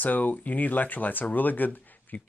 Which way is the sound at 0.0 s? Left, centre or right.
Left.